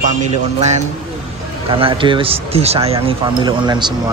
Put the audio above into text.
Family online karena dia wis disayangi family online semua.